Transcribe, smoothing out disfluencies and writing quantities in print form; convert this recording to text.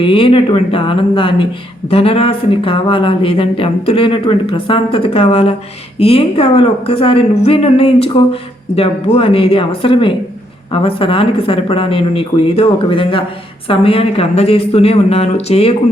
లేనటువంటి ఆనందాన్ని, ధనరాశిని కావాలా, లేదంటే అంతులేనటువంటి ప్రశాంతత కావాలా? ఏం కావాలో ఒక్కసారి నువ్వే నిర్ణయించుకో. డబ్బు అనేది అవసరమే, అవసరానికి సరిపడా నేను నీకు ఏదో ఒక విధంగా సమయానికి అందజేస్తూనే ఉన్నాను. చేయకుండా.